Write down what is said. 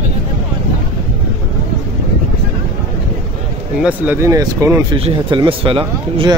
الناس الذين يسكنون في جهة المسفلة، جهة.